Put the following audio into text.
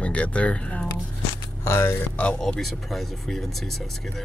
Even get there? No. I'll be surprised if we even see Sosuke there.